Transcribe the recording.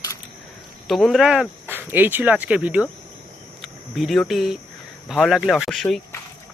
তো বন্ধুরা, এই ছিল আজকের ভিডিও। ভিডিওটি ভালো লাগলে অবশ্যই।